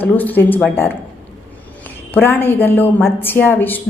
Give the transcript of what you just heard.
స్తుతించబడ్డారు. పురాణ యుగంలో మత్స్య, విష్ణు.